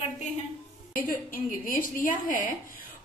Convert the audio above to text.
करते हैं। ये जो इंग्रेडिएंट्स लिया है।